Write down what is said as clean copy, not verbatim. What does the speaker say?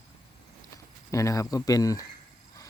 เนี่ยนะครับก็เป็น